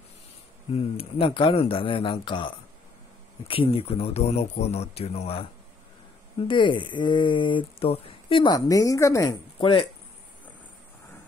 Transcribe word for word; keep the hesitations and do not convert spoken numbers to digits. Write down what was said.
うん、なんかあるんだね、なんか、筋肉のどうのこうのっていうのが。で、えー、っと、今、メイン画面、これ、